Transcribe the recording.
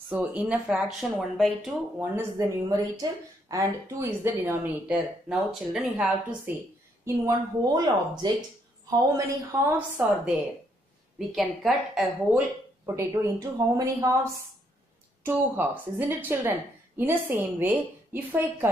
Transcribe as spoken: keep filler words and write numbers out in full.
So in a fraction one by two, one is the numerator and two is the denominator. Now children, you have to say, in one whole object, how many halves are there? We can cut a whole potato into how many halves? Two halves, isn't it children? In the same way, if I cut